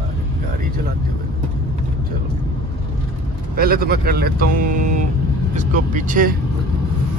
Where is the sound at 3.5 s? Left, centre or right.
Right.